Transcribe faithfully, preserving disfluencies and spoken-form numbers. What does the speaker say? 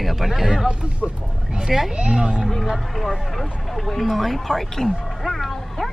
Parqueadero. ¿Sí hay? No, no. No hay parking.